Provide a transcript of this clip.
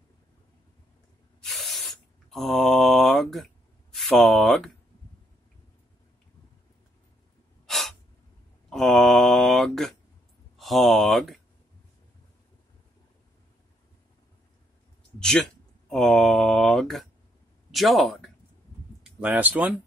F, og, fog. H, og, hog. J, og, jog. Last one.